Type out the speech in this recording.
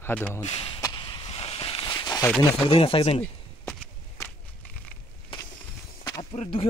हात धुवाउँ। सक्दैन सक्दैन सक्दैन। हात पुरै दुख्यो।